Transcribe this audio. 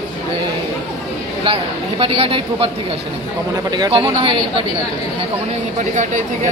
Hepatic artery proper থেকে আসে নাকি? Common hepatic artery. Common hepatic artery, হ্যাঁ, common hepatic artery থেকে।